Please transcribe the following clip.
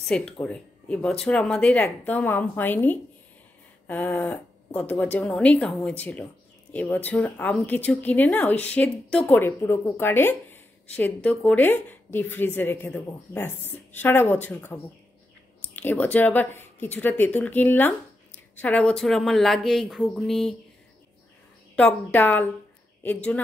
Set করে। এবছর আমাদের একদম আম হয়নি, গতবার যেমন অনেক আম হয়েছিল, এবছর আম কিছু কিনে না ওই সেদ্ধ করে পুরো কুকারে সেদ্ধ করে ডিপ ফ্রিজে রেখে দেবো, ব্যাস সারা বছর খাবো। এবছর আবার কিছুটা তেঁতুল কিনলাম, সারা বছর আমার লাগে এই ঘুগনি, টক ডাল, এর জন্য।